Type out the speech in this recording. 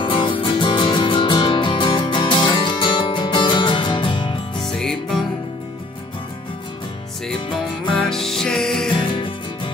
C'est bon, ma chère.